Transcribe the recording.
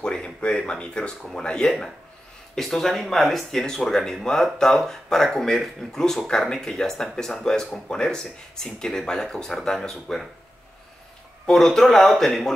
Por ejemplo, de mamíferos como la hiena. Estos animales tienen su organismo adaptado para comer incluso carne que ya está empezando a descomponerse sin que les vaya a causar daño a su cuerpo. Por otro lado, tenemos